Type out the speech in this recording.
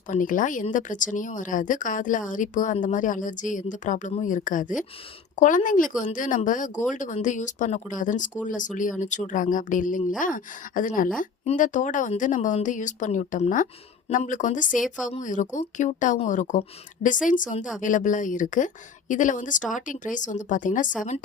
பண்ணிக்கலாம். எந்த பிரச்சனையும் வராது. காதில் அரிப்பு அந்த மாதிரி அலர்ஜி எந்த ப்ராப்ளமும் இருக்காது. குழந்தைங்களுக்கு வந்து நம்ம கோல்டு வந்து யூஸ் பண்ணக்கூடாதுன்னு ஸ்கூலில் சொல்லி அனுப்பிச்சி விட்றாங்க அப்படி இல்லைங்களா? அதனால இந்த தோடை வந்து நம்ம வந்து யூஸ் பண்ணி விட்டோம்னா நம்மளுக்கு வந்து சேஃபாகவும் இருக்கும், க்யூட்டாகவும் இருக்கும். டிசைன்ஸ் வந்து அவைலபிளாக இருக்குது. இதில் வந்து ஸ்டார்டிங் ப்ரைஸ் வந்து பார்த்திங்கன்னா 70.